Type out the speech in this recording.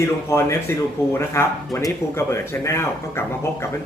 ลุงพล FC ลุงภูนะครับ วันนี้ภูกระเบิด Channel ก็กลับมาพบกับ